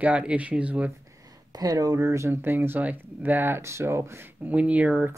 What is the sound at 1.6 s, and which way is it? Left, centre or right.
Speech, right.